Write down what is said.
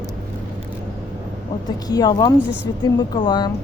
Отакі, а вам зі Святим Миколаєм.